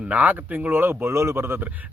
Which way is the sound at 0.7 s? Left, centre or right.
Right.